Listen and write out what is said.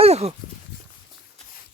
দেখো।